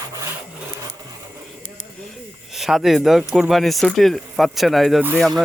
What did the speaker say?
সাথে কোরবানির ছুটি পাচ্ছে না, এই জন্যই আমরা।